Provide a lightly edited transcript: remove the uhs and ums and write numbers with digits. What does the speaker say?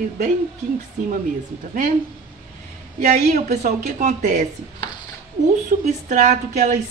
Bem aqui em cima mesmo, tá vendo? E aí, pessoal, o que acontece? O substrato que ela